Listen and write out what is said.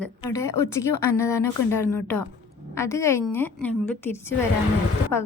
അവിടെ ഉച്ചയ്ക്ക് അന്നദാനമൊക്കെ ഉണ്ടായിരുന്നു കേട്ടോ. അത് കഴിഞ്ഞ് ഞങ്ങൾ തിരിച്ചു വരാൻ നേരത്ത്.